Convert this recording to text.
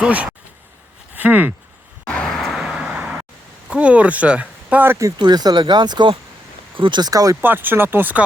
Coś. Kurczę, parking tu jest elegancko. Krucze skały, patrzcie na tą skałę.